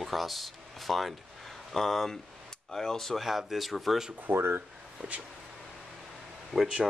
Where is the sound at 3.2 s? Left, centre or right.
Centre.